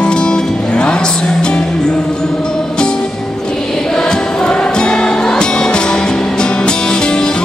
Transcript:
There are certain rules.